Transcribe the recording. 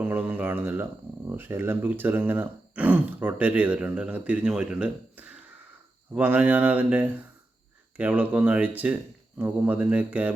കുഴപ്പങ്ങളൊന്നും കാണുന്നില്ല. പക്ഷേ എല്ലാം പിക്ചർ ഇങ്ങനെ റൊട്ടേറ്റ് ചെയ്തിട്ടുണ്ട്, അല്ലെങ്കിൽ തിരിഞ്ഞു പോയിട്ടുണ്ട്. അപ്പോൾ അങ്ങനെ ഞാനതിന്റെ കേബിളൊക്കെ ഒന്ന് അഴിച്ച് നോക്കുമ്പോൾ അതിന്റെ കേബിൾ.